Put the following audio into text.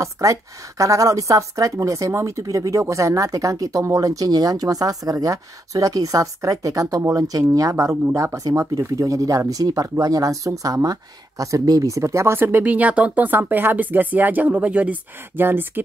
Subscribe, karena kalau di subscribe mulia semua itu video-video kok saya tekan ki tombol loncengnya, jangan cuma subscribe ya. Sudah ki subscribe, tekan tombol loncengnya, baru mu dapat semua video-videonya di dalam. Di sini part 2-nya langsung sama kasur baby. Seperti apa kasur babynya, tonton sampai habis guys ya. Jangan lupa juga jangan di skip.